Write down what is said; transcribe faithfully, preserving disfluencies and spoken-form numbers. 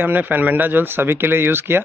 हमने फेनबेंडाजोल सभी के लिए यूज़ किया।